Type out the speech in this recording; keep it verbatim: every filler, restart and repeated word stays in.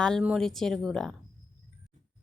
লাল মরিচের গুঁড়া।